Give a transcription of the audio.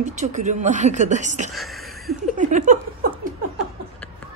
Birçok ürün var arkadaşlar.